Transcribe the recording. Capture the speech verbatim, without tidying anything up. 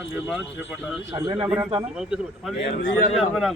నిర్మాణం చేపట్టాలి. Survey number ఎంత? పది అరవై నాలుగు.